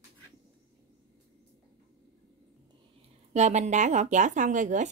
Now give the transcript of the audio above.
Rồi mình đã gọt vỏ xong rồi rửa.